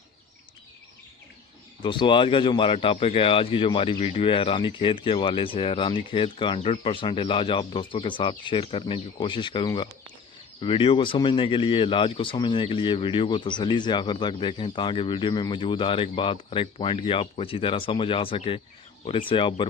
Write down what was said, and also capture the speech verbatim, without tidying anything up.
दोस्तों, आज का जो हमारा टॉपिक है, आज की जो हमारी वीडियो है, रानी खेत के हवाले से है। रानी खेत का हंड्रेड परसेंट इलाज आप दोस्तों के साथ शेयर करने की कोशिश करूंगा। वीडियो को समझने के लिए, इलाज को समझने के लिए वीडियो को तसल्ली से आखिर तक देखें ताकि वीडियो में मौजूद हर एक बात, हर एक पॉइंट की आपको अच्छी तरह समझ आ सके और इससे आप।